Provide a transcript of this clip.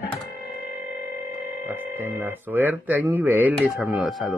Hasta en la suerte hay niveles, amigos. Salud.